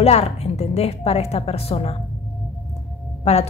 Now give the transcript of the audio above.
¿Entendés? Para esta persona. Para